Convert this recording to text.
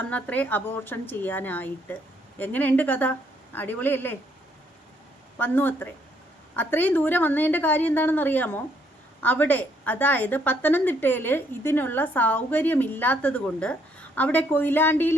വന്നത്രേ abortion ചെയ്യാനായിട്ട്. എങ്ങനെയുണ്ട് കഥ? അടിപൊളിയല്ലേ? വന്നു അത്രേ. അത്രയും ദൂരം വന്നതിന്റെ കാര്യം എന്താണെന്നറിയാമോ? അവിടെ, അതായത് പത്തനംതിട്ടയിൽ ഇതിനുള്ള സൗകര്യമില്ലാത്തത് കൊണ്ട് അവിടെ കൊയിലാണ്ടിയിൽ.